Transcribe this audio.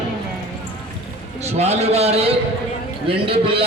స్వామివారి వెండి బిల్ల.